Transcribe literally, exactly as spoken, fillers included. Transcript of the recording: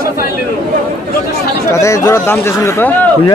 চাচা, এই জোড়ার দাম চেয়েছেন কত?